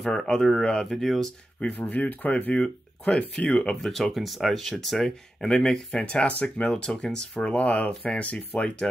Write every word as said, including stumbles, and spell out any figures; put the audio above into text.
Our other uh, videos, we've reviewed quite a few, quite a few of the tokens, I should say, and they make fantastic metal tokens for a lot of Fantasy Flight uh,